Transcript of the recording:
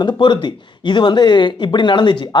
வந்து பொருத்தி இது வந்து இப்படி நடந்துச்சு.